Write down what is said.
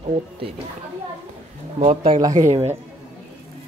ओ तेरी, बहुत तगड़ा गेम है।